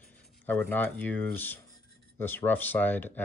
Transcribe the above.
I would not use this rough side.